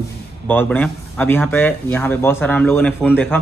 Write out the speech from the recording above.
बहुत बढ़िया। अब यहाँ पे बहुत सारा हम लोगों ने फ़ोन देखा।